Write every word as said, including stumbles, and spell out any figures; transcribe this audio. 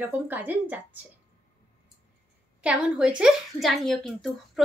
এরকম কাজে যাচ্ছে। কেমন হয়েছে জানিও কিন্তু।